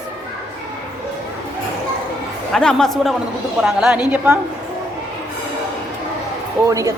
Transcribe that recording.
அதான் அம்மா சூடாக கொண்டு வந்து கொடுத்துட்டு போகிறாங்களா? நீங்கப்பா? ஓ, நீங்கள்.